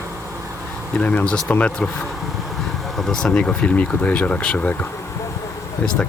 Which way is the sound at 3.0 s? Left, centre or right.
Centre.